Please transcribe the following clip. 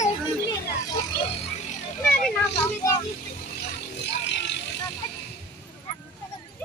मैं भी ना।